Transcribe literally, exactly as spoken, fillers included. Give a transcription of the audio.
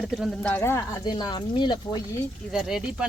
எடுத்துட்டு வந்திருந்தாங்க. அது நான் அம்மியில போய் இதை ரெடி பண்ண.